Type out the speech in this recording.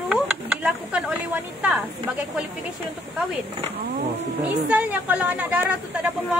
Dilakukan oleh wanita sebagai qualification untuk berkahwin. Oh, misalnya kalau anak dara tu tak ada apa-apa.